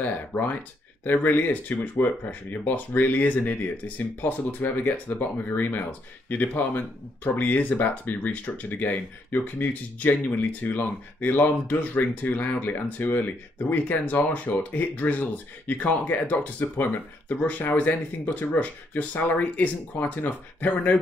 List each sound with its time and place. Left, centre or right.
0.0 s speech: left